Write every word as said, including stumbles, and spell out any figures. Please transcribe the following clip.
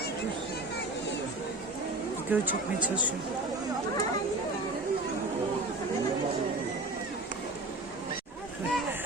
Video çekmeye çalışıyorum.